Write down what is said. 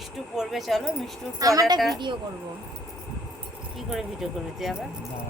মিষ্টু পড়বে, চলো মিষ্টুর পড়াটা ভিডিও করব। কি করে ভিডিও করবে তুই আবার?